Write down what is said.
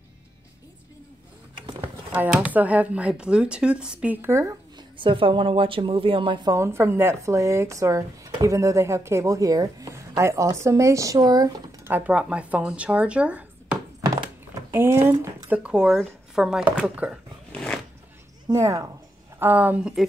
I also have my Bluetooth speaker. So if I want to watch a movie on my phone from Netflix, or even though they have cable here, I also made sure I brought my phone charger and the cord for my cooker. Now, if